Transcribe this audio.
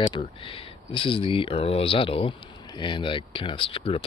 This is the Rosado, and I kind of screwed up.